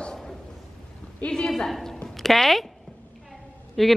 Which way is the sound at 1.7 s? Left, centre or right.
Centre.